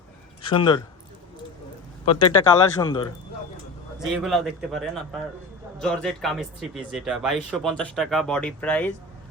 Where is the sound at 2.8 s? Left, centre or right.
Centre.